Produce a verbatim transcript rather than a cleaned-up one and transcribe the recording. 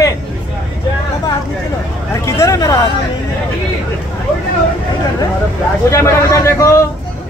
अरे किधर है मेरा हाथ? पूजा मैडम इधर देखो।